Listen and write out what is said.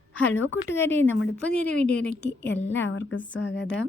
Hello കൂട്ടുകാരെ, നമ്മുടെ പുതിയൊരു വീഡിയോയിലേക്ക് എല്ലാവർക്കും സ്വാഗതം.